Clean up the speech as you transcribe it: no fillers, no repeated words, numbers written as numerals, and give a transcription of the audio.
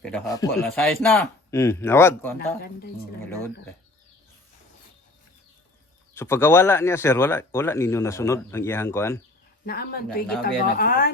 Kada hapon alas 6 na. Nawad. Konta. Hello. So pagkawala niya, sir, wala ninyo nasunod ang iyang kuan. Naaman to'y gitagaan.